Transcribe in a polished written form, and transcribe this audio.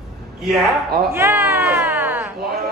Yeah? Yeah!